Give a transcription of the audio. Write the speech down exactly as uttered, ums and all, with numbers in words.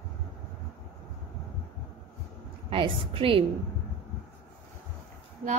Ice cream. Now.